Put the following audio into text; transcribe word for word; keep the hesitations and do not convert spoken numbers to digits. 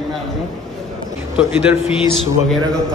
तो इधर फीस वगैरह का।